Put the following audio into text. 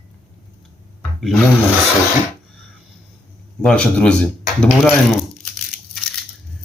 Лимонного соку. Далі, друзі, додаємо.